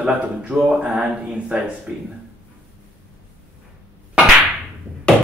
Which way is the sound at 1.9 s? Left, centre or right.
Right.